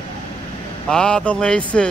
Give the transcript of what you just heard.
Ah, the laces.